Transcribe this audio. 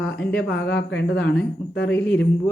ഭാഗമാക്കേണ്ടതാണ്. മുത്തറയിൽ ഇരുമ്പ്.